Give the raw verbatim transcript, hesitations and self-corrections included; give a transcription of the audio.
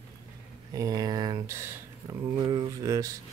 And move this.